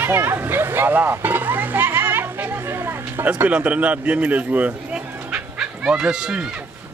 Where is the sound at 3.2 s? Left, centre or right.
Right.